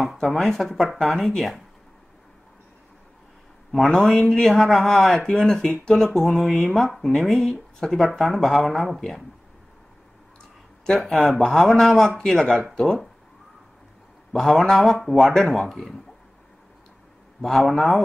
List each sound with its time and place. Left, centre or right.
0.0 s speech: centre
3.8 s speech: centre
4.3 s speech: centre
5.1 s speech: centre
5.4 s speech: centre
5.7 s speech: centre
6.1 s speech: centre
11.0 s speech: centre
14.3 s speech: centre
17.4 s a man's voice: centre